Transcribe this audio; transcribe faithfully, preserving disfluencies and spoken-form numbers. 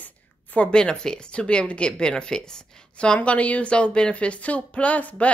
for benefits, to be able to get benefits. So I'm gonna use those benefits too. Plus, but